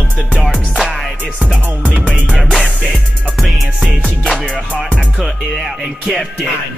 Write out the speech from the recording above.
The dark side, it's the only way I rep it. A fan said she gave me her heart, I cut it out and kept it. I'm